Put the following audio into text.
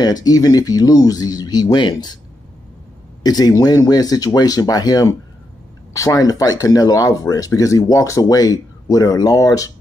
Even if he loses, he wins. It's a win-win situation by him trying to fight Canelo Alvarez because he walks away with a large